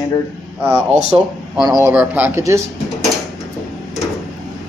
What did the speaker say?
Standard also on all of our packages.